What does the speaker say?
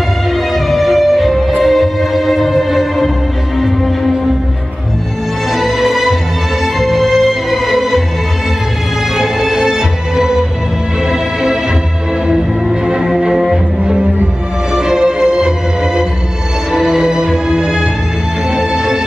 (no speech)